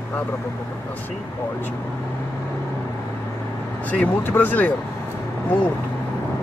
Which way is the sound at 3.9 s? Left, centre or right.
Left.